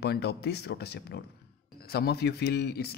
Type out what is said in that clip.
Point of this Rotoshape node. Some of you feel it's